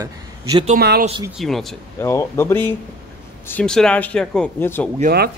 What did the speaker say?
Že to málo svítí v noci, jo, dobrý, s tím se dá ještě jako něco udělat.